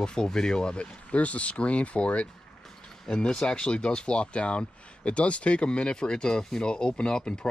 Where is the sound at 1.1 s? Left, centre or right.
Left.